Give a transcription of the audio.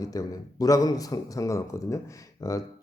때문에 물하고는 상관없거든요.